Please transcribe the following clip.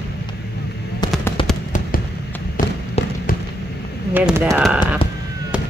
Ganda.